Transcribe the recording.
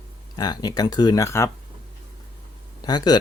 นี่กลางคืนนะครับ ถ้าเกิด